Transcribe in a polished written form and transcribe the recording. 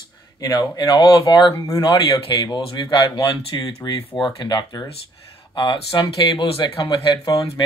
You know, in all of our Moon Audio cables, we've got 1, 2, 3, 4 conductors. Some cables that come with headphones may